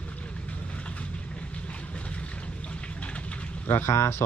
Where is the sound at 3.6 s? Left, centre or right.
Left.